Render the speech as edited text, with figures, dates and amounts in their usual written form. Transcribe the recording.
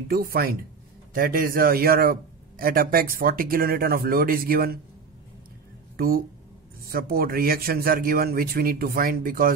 To find. That is here at apex 40 kilonewton of load is given, two support reactions are given which we need to find, because